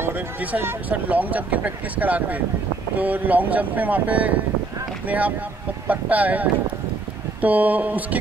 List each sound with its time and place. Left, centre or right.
0.4 s speech: right
5.9 s a sound: right
7.4 s speech: right